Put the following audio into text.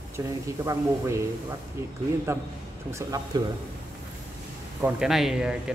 Cho nên khi các bác mua về các bác cứ yên tâm, không sợ lắp thừa đâu. Còn cái này.